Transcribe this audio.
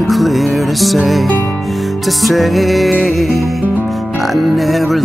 Clear to say I never.